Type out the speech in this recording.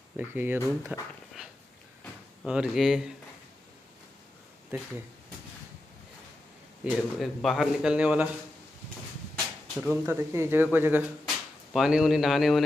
देखिए ये रूम था और ये देखिए ये एक बाहर निकलने वाला रूम था। देखिए ये जगह कोई जगह पानी उनी नहाने वहाने।